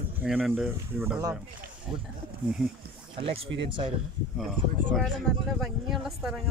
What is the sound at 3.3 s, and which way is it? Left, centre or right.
Speech, right.